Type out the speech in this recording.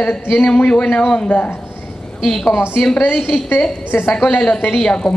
Tiene muy buena onda. Y como siempre dijiste, se sacó la lotería. Como